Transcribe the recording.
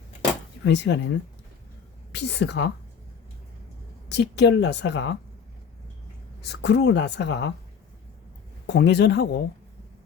이번 시간에는 피스가 직결 나사가 스크루 나사가 공회전하고.